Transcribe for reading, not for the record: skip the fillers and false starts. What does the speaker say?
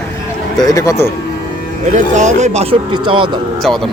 তো এটা কত? এটা চাওয়া ভাই 62, চাওয়া দাম। চাওয়া দাম।